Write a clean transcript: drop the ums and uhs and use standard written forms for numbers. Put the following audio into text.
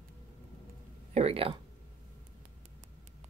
There we go.